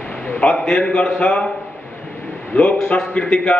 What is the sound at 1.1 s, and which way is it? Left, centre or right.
Speech, left.